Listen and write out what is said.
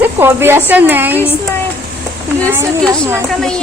কবে আসা নেয়। Krishna Kanhaiya.